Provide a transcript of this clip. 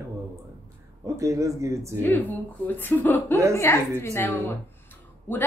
911. Okay, let's give it to you. You even quote. Let's give it to you. 911. Would